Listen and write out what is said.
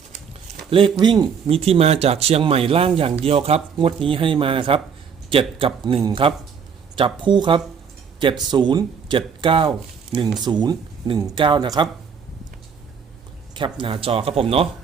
เลขวิ่งมีที่มาจากเชียงใหม่ล่างอย่างเดียวครับ งวดนี้ให้มาครับ 7 กับ 1 ครับ จับคู่ครับ 70 79 10 19 นะครับ แคปหน้าจอครับผมเนาะ